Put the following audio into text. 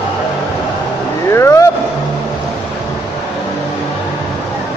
Yep.